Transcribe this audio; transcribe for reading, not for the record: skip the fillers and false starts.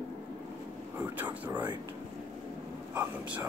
Who took the right upon themselves.